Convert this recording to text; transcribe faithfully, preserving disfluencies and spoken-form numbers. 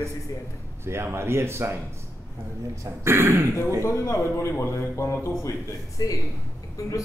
diecisiete. Se llama Ariel Sainz. Ariel Sánchez. ¿Y te gustó de una vez el voleibol de cuando tú fuiste? Sí, incluso.